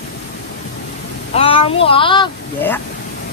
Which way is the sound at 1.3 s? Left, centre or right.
Centre.